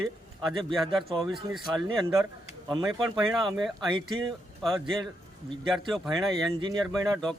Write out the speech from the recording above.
આજે 2024ની સાલની અંદર અમે પણ ભણ્યા. અમે અહીંથી જે વિદ્યાર્થીઓ ભણ્યા, એન્જિનિયર ભણ્યા, ડૉક્ટર.